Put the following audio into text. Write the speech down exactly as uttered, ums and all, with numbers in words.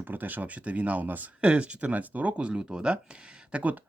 Про те, що взагалі війна у нас з чотирнадцятого року, з лютого, да? Так от.